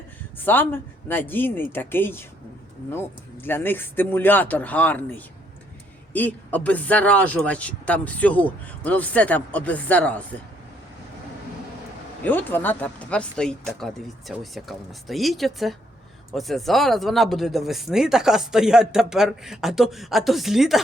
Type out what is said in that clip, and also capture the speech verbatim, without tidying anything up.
Саме надійний такий, ну, для них стимулятор гарний. І обеззаражувач там всього. Воно все там обеззарази. І от вона там тепер стоїть така, дивіться, ось яка вона стоїть оце. Оце зараз вона буде до весни така стоять тепер, а то, а то з літа.